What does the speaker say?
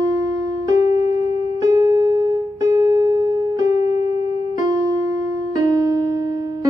(no speech)